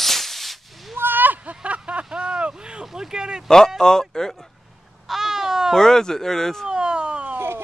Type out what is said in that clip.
Wow! Look at it. Uh-oh. Oh, where is it? There it is. Cool.